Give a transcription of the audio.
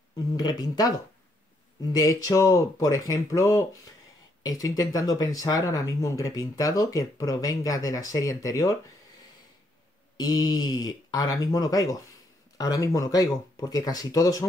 Un repintado. De hecho, por ejemplo, estoy intentando pensar ahora mismo un repintado que provenga de la serie anterior y ahora mismo no caigo. Ahora mismo no caigo, porque casi todos son